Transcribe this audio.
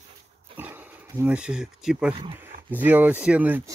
Значит, типа сделать сено.